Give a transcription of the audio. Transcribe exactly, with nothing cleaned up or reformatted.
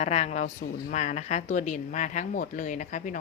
ารางเราศูนย์มานะคะ ตัวเด่นมาทั้งหมดเลยนะคะพี่น้อง